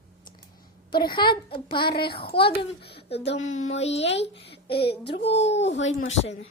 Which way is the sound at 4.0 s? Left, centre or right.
Left.